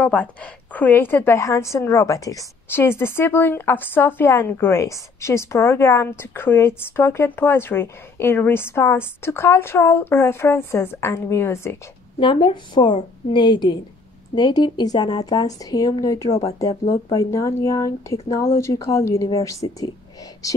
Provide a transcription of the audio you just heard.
Robot created by Hanson Robotics. She is the sibling of Sophia and Grace. She is programmed to create spoken poetry in response to cultural references and music. Number 4. Nadine. Nadine is an advanced humanoid robot developed by Nanyang Technological University. She